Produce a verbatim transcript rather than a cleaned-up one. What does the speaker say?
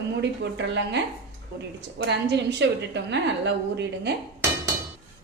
மூடி போட்டுடலாங்க. ஊறிடுச்சு. ஒரு அஞ்சு நிமிஷம் விட்டுட்டோம்னா நல்லா ஊறிடுங்க.